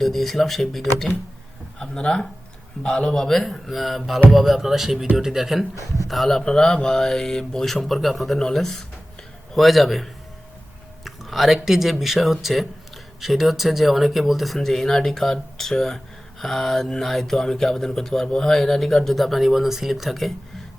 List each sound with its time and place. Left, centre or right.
0.0 s speech: centre
1.8 s speech: centre
5.7 s speech: left
6.1 s speech: centre
6.4 s speech: centre